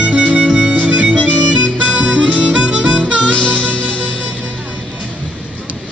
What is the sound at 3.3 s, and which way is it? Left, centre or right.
Music, left.